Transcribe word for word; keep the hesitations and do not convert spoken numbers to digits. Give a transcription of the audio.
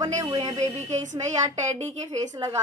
बने हुए हैं बेबी के इसमें, या टेडी के फेस लगा।